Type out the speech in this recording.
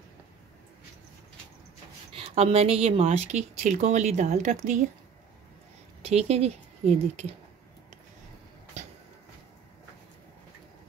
अब मैंने ये माश की छिलकों वाली दाल रख दी है, ठीक है जी। ये देखिए।